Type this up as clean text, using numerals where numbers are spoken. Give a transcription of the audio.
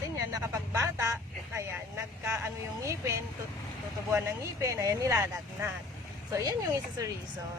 Yan na kapag bata, ayan, nagka ano yung ngipin, tutubuan ng ngipin, ayan, nilalagnat. So, yan yung isa sa reason.